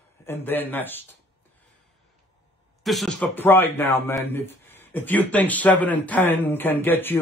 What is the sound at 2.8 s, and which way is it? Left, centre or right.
A man's voice, centre.